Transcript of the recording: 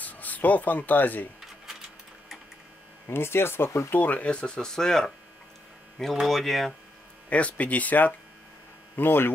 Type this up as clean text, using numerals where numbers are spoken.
100 фантазий. Министерство культуры СССР. Мелодия. С50 08.